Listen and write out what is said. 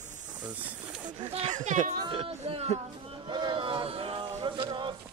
よし。